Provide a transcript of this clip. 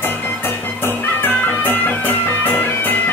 (no speech)